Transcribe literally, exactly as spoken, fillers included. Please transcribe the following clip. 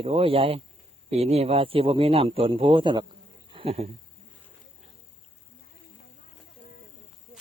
โอ้ยยายปีนี้ว่าสิบ่มีน้ำตนผู้ซั่นหรอก